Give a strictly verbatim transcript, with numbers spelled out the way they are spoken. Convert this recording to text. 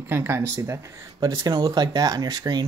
You can kinda see that, but it's gonna look like that on your screen.